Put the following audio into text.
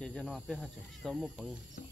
Cho nó biết hả, chỉ tao một bằng.